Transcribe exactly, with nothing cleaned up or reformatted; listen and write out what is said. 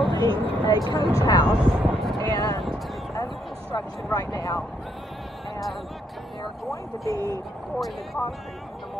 Building a coach house, and it's under construction right now, and they're going to be pouring the concrete in the morning.